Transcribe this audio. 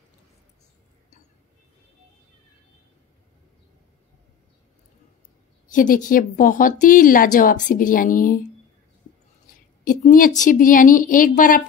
ये देखिए बहुत ही लाजवाब सी बिरयानी है। इतनी अच्छी बिरयानी एक बार आप।